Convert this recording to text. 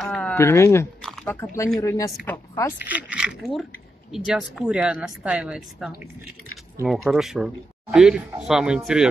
Пельмени? Пока планирую мясо по-абхазски, хачапур и диоскурия настаивается там. Ну, хорошо. Теперь самое интересное.